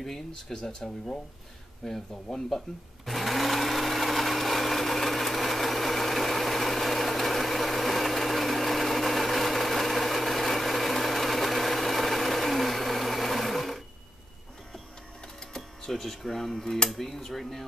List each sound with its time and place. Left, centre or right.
0.0 s speech: centre
3.1 s blender: centre
15.5 s speech: centre